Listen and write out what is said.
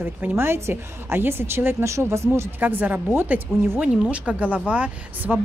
Понимаете? А если человек нашел возможность, как заработать, у него немножко голова свободна.